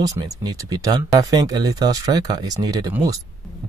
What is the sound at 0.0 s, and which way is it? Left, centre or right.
Speech, centre.